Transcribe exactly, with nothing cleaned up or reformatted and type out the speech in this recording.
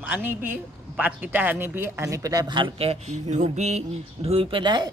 আনিবি পাতকেইটা আনিবি, আনি পেলাই ভালকৈ ধুবি, ধুই পেলাই।